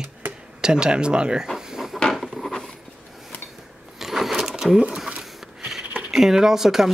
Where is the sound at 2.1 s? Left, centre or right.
Centre.